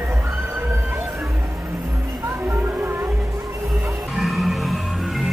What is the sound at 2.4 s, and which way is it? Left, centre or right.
Music, right.